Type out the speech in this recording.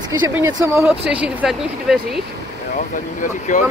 Že by něco mohlo přežít v zadních dveřích? Jo, v zadních dveřích, jo.